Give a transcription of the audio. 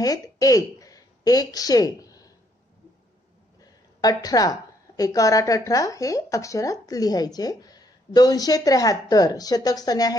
आहेत 1, 118, 1 8 18 हे अक्षरात लिहायचे. 273 शतक स्थानी आहे.